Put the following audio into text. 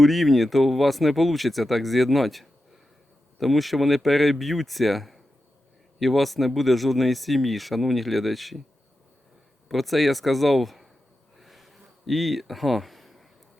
Рівні, то у вас не вийде так з'єднати. Тому що вони переб'ються і у вас не буде жодної сім'ї, шановні глядачі. Про це я сказав і. Ага.